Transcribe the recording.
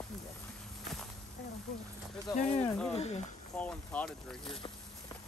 There's an old fallen cottage right here.